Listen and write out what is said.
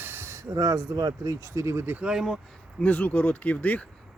Раз, два, три, чотири. Видихаємо. Внизу короткий вдих.